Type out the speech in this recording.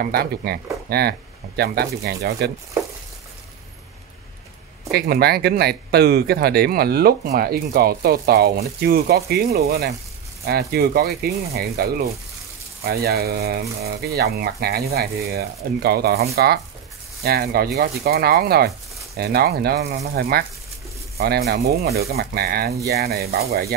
180 ngàn nha, 180 ngàn cho kính. Cái mình bán cái kính này từ cái thời điểm mà lúc mà Inco Total mà nó chưa có kiến luôn á anh em, chưa có cái kiến hệ điện tử luôn. Và bây giờ cái dòng mặt nạ như thế này thì Inco Total không có nha, Inco chỉ có nón thôi. Nón thì nó hơi mắc. Còn anh em nào muốn mà được cái mặt nạ da này bảo vệ da.